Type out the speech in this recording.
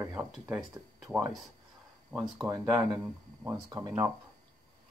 Very hard to taste it twice. Once going down and once coming up.